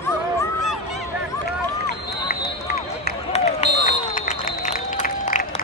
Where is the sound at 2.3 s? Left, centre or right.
Left.